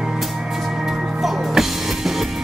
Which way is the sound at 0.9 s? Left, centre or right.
Centre.